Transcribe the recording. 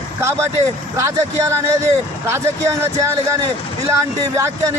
కాబట్టి రాజకీయాలు అనేది రాజకీయంగా చేయాలి, కానీ ఇలాంటి వ్యాఖ్యాని.